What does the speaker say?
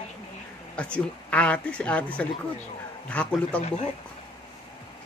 At yung ate, si ate sa likod, nakakulot ang buhok.